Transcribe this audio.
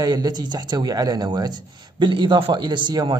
التي تحتوي على نواة، بالإضافة إلى السياماج.